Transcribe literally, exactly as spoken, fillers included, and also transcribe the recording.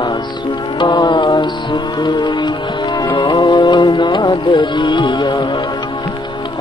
आस पास कोई गाँव ना दरिया।